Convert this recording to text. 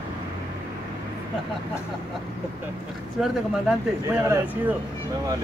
Suerte, comandante. Muy agradecido. Muy amable.